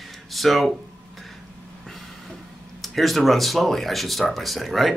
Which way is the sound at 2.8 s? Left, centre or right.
Centre.